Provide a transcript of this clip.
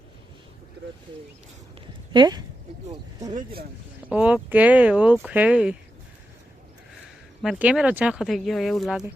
હે, ઓકે, મારે કેમેરો ઝાંખો થઈ ગયો એવું લાગે.